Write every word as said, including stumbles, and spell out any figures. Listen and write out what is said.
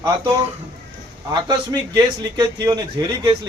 આ તો આકસ્મિક ગેસ લીકેજ થયો અને ઝેરી ગેસ.